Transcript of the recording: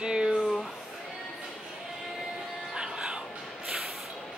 Do, I don't know.